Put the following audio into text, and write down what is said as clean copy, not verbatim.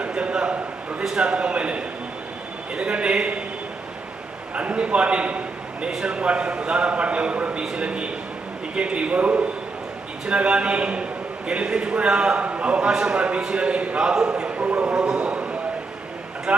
అత్యంత ప్రతిష్టాత్మకమైనది. ఎందుకంటే అన్ని పార్టీలు, నేషనల్ పార్టీలు, ప్రధాన పార్టీలు ఎవరు కూడా బీసీలకి టికెట్లు ఇవ్వరు. ఇచ్చినా కానీ గెలిపించుకునే అవకాశం మన బీసీలకి రాదు, ఎప్పుడు కూడా ఓడిపోతుంది. అట్లా.